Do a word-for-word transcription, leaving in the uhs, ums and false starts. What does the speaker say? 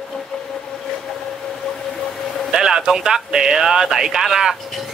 Đây là công tắc để đẩy cá ra.